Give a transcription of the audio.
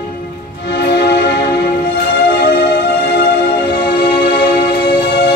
(no speech)